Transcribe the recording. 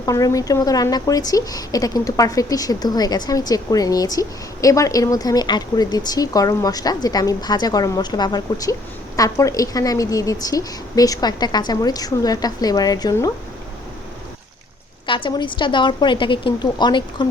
15 মিনিটের মতো রান্না করেছি। এটা কিন্তু পারফেক্টলি সেদ্ধ হয়ে গেছে, আমি চেক করে নিয়েছি। এবার এর মধ্যে আমি অ্যাড করে দিচ্ছি গরম মশলা, যেটা আমি ভাজা গরম মশলা ব্যবহার করছি। তারপর এখানে আমি দিয়ে দিচ্ছি বেশ কয়েকটা কাঁচামরিচ, সুন্দর একটা ফ্লেভারের জন্য। কাঁচামরিচটা দেওয়ার পর এটাকে কিন্তু অনেকক্ষণ